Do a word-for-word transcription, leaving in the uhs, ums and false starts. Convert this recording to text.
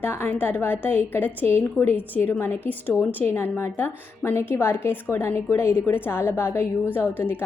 And తర్వాత ఇక్కడ chain కూడా ఇచ్చారు మనకి, స్టోన్ చైన్ అనమాట. మనకి వర్క్ వేసుకోవడానికి కూడా ఇది కూడా చాలా బాగా యూజ్ అవుతుంది.